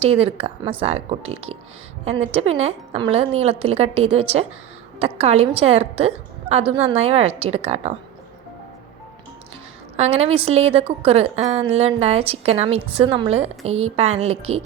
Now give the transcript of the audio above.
ചെയ്തെടുക്കുക മസാലക്കൂട്ടിലേക്ക്. എന്നിട്ട് പിന്നെ നമ്മൾ നീളത്തിൽ കട്ട് ചെയ്ത് വെച്ച് തക്കാളിയും ചേർത്ത് അതും നന്നായി വഴറ്റിയെടുക്കുക കേട്ടോ. അങ്ങനെ വിസിൽ ചെയ്ത കുക്കറിലുണ്ടായ ചിക്കൻ ആ മിക്സ് നമ്മൾ ഈ പാനിലേക്ക്.